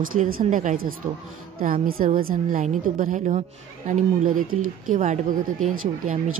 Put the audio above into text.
Mostly तर संध्याकाळीच असतो. तर आम्ही सर्वजण लाईनीत उभं राहिलो आणि मुलं देखील इतके वाट बघत होते. शेवटी आम्ही.